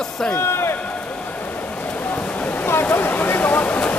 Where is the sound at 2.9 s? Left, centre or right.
Left.